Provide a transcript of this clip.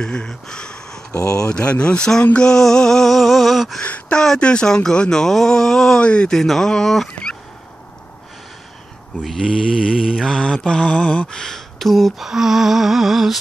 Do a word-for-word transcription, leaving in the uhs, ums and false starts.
Oh, da sanga, da de sanga no de na. We are about to pass.